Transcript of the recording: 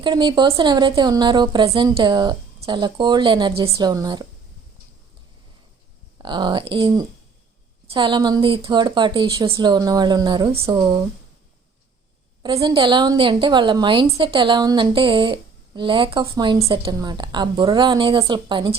ఇక్కడ మీ పర్సన్ ఎవరైతే ఉన్నారో ప్రజెంట్ చాలా కోల్డ్ ఎనర్జీస్లో ఉన్నారు. చాలామంది థర్డ్ పార్టీ ఇష్యూస్లో ఉన్న వాళ్ళు ఉన్నారు. సో ప్రజెంట్ ఎలా ఉంది అంటే వాళ్ళ మైండ్ సెట్ ఎలా ఉందంటే lack of mind set అనమాట. ఆ బుర్ర అనేది అసలు పని.